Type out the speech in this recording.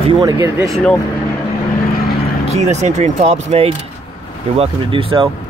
If you want to get additional keyless entry and fobs made, you're welcome to do so.